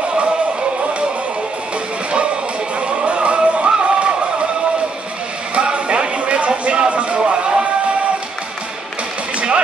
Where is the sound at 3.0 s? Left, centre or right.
Right.